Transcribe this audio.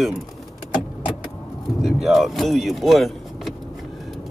Me? If y'all knew your boy.